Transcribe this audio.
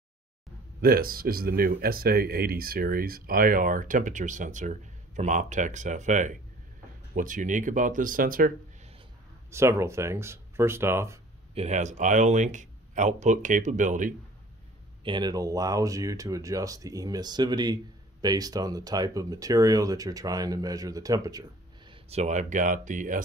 This is the new SA80 series IR temperature sensor from Optex FA. What's unique about this sensor? Several things. First off, it has IO-Link output capability, and it allows you to adjust the emissivity based on the type of material that you're trying to measure the temperature. So I've got the